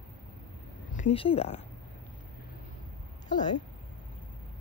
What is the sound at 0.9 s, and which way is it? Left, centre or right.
Speech, centre.